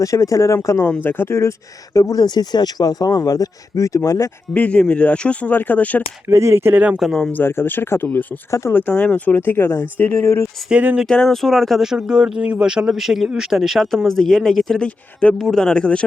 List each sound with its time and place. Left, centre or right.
0.0 s speech: left
0.9 s speech: left
1.4 s speech: left
4.5 s speech: centre
6.2 s speech: right
6.7 s speech: centre
7.0 s speech: centre
7.3 s speech: left
8.7 s speech: centre; by 10.5 s left
10.7 s speech: centre
11.1 s speech: centre